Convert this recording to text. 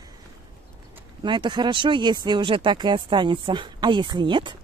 Но это хорошо, если уже так и останется. А если нет?